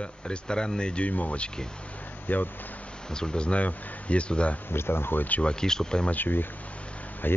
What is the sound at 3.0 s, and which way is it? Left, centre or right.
Speech, centre.